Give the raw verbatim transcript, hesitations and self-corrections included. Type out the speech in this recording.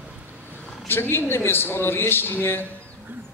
Czym innym jest honor, jeśli nie